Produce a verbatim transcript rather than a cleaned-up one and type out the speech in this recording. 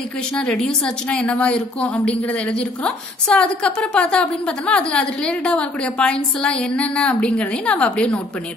ஈக்குவேஷனா reduce ஆச்சுன்னா என்னவா இருக்கும் அப்படிங்கறத எழுதியிருக்கிறோம். ஸோ அதுக்கப்புறம் பார்த்தா அப்படின்னு பார்த்தோம்னா அது அது ரிலேட்டடா வரக்கூடிய பாயிண்ட்ஸ் எல்லாம் என்னென்ன அப்படிங்கிறதையும் நம்ம அப்படியே நோட் பண்ணிருக்கோம்.